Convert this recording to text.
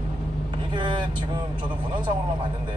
이게 지금 저도 문헌상으로만 봤는데.